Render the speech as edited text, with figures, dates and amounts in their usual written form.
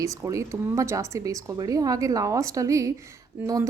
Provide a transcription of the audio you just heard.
ಬೇಯಿಸ್ಕೊಳ್ಳಿ, ತುಂಬ ಜಾಸ್ತಿ ಬೇಯಿಸ್ಕೋಬೇಡಿ. ಹಾಗೆ ಲಾಸ್ಟಲ್ಲಿ ಒಂದು.